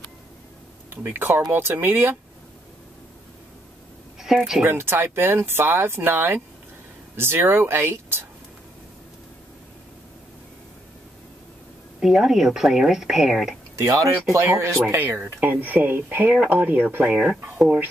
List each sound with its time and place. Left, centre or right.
0.8 s speech: right
4.2 s speech: centre
4.6 s speech: right
12.0 s speech: centre
13.8 s speech: right
14.5 s speech: right
15.0 s speech: right; by 17.7 s centre